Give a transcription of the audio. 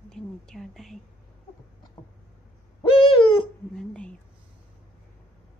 何ちょうだい。なんだよ。